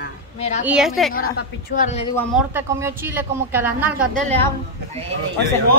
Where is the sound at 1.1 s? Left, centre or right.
Left.